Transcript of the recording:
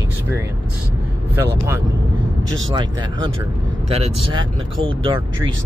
Experience fell upon me, just like that hunter that had sat in the cold dark tree.